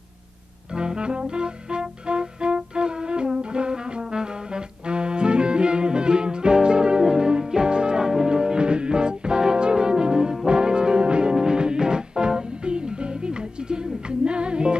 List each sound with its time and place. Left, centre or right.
0.7 s music: right
8.3 s brass instrument: right
11.4 s music: right